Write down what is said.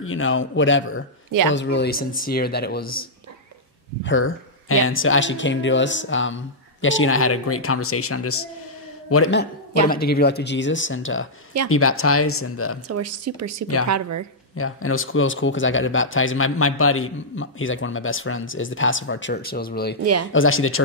whatever. Yeah. It was really sincere that it was her. And so as she came to us, yeah, she and I had a great conversation on just what it meant to give your life to Jesus and to be baptized. And so we're super, super proud of her. Yeah, and it was cool. It was cool because I got to baptize. And my buddy, he's like one of my best friends, is the pastor of our church. So it was actually the church.